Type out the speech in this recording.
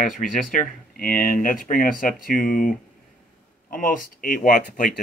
Resistor, and that's bringing us up to almost 8 watts of plate to